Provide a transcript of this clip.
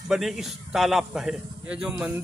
बने इस तालाब का है। ये जो मंदिर।